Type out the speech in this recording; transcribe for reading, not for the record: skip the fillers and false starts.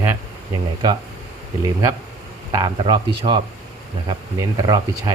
ฮะยังไงก็อย่าลืมครับ ตามแต่รอบที่ชอบนะครับ เน้นแต่รอบที่ใช่